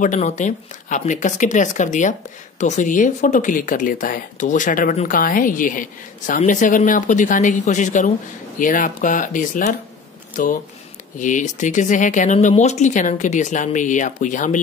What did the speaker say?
Button होते हैं, आपने कस के प्रेस कर दिया तो फिर ये फोटो क्लिक कर लेता है। तो वो शटर बटन कहाँ है, ये है। सामने से अगर मैं आपको दिखाने की कोशिश करूं, ये रहा आपका DSLR, तो ये इस तरीके से है कैनन में। मोस्टली कैनन के DSLR में ये आपको यहाँ मिलेगा।